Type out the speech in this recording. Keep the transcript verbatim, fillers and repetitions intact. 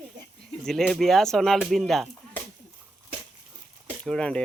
జిలేబియా సోనాలి బిందా చూడండి.